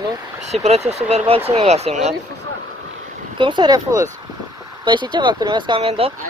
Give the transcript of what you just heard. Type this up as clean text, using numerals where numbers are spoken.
Nu? Și procesul verbal cine l-a semnat? Cum să refuz? Păi și ce fac, primesc amendă?